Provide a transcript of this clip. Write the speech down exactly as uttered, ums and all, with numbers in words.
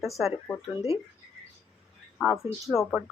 సరిపోతుంది. Half inch లోపలికి.